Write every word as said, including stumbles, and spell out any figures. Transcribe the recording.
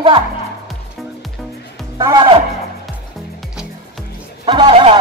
Qua. Đi qua rồi. Đi qua.